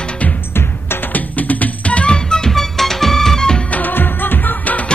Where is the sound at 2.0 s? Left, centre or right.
Left.